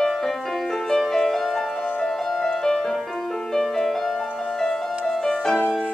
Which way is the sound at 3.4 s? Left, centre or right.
Centre.